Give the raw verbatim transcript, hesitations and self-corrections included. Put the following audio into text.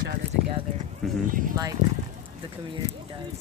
Each other together, Mm-hmm. like the community does.